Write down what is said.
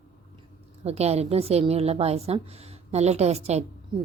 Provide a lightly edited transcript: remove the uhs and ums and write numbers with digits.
അപ്പോൾ ക്യാരറ്റും സേമിയുള്ള പായസം നല്ല ടേസ്റ്റായി.